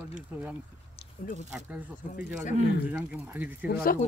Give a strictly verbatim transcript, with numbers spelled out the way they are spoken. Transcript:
그냥 아까서 삐져가지고 그냥 좀 막 이렇게 없어? 해가지고.